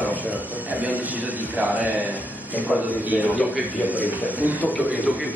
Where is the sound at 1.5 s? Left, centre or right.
Right.